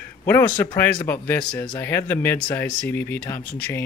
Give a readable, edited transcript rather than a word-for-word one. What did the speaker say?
What I was surprised about this is I had the mid-size CBP Thompson chain.